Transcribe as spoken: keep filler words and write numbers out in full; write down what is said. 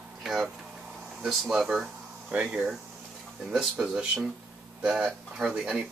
Have this lever right here in this position that hardly any